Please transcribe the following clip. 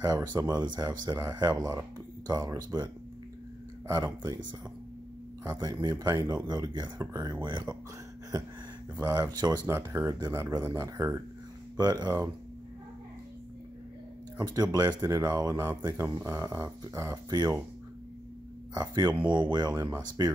However, some others have said I have a lot of tolerance, but I don't think so. I think me and pain don't go together very well. If I have a choice not to hurt, then I'd rather not hurt. But I'm still blessed in it all, and I think I feel more well in my spirit.